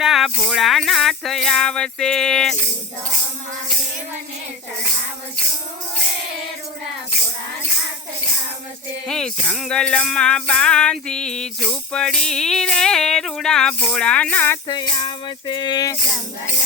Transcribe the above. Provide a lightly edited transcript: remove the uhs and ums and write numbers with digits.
ભોળાનાથ આવશે. મહાદેવને ચડાવશું રે, રૂડા ભોળાનાથ આવશે. હે જંગલમાં બાંધી ઝૂંપડી રે, રૂડા ભોળાનાથ આવશે. જંગલ.